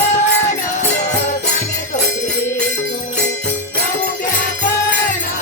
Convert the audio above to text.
सांगे तो श्री विष्णू.